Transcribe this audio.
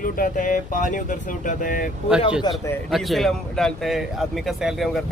उठाते हैं, पानी उधर से उठाते हैं, पूरा हम करते हैं, डीजल हम डालते हैं, आदमी का सैलरी हम करते हैं।